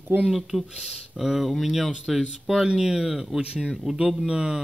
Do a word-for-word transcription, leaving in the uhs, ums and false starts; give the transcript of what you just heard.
Комнату. У меня он стоит в спальне, очень удобно.